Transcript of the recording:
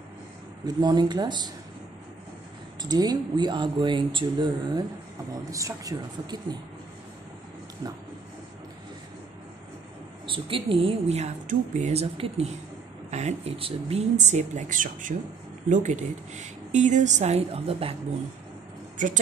Good morning, class. Today we are going to learn about the structure of a kidney. Now, so kidney, we have two pairs of kidney, and it's a bean-shaped like structure located either side of the backbone.